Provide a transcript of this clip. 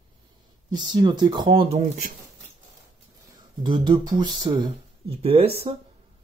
Ici notre écran donc de 2 pouces IPS.